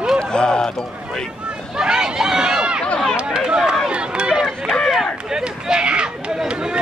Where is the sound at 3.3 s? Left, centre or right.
Centre.